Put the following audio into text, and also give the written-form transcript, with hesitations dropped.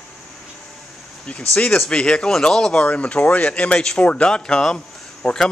You can see this vehicle and all of our inventory at mhford.com or come